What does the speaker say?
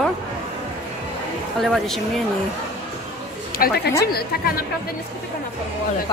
Ale ładnie się mieni. Ale taka dziwna, taka naprawdę niespotykana formuła. Ale.